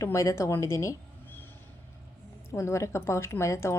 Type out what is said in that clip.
ಮೈದಾ ತೊಗೊಂಡಿದ್ದೀನಿ. 1.5 ಕಪ್ ಆಗೋಷ್ಟು ಮೈದಾ.